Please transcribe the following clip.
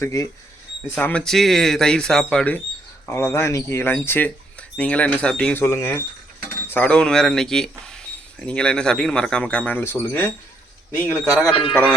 சமைச்சு தயிர் சாப்பாடு, அவ்வளோதான் இன்றைக்கி லஞ்சு. நீங்களாம் என்ன சாப்பிட்டீங்கன்னு சொல்லுங்கள். சடவுன் வேறு இன்றைக்கி. நீங்களாம் என்ன சாப்பிட்டீங்கன்னு மறக்காமல் கமெண்டில் சொல்லுங்கள். நீங்களும் கரகாட்டம் படம்.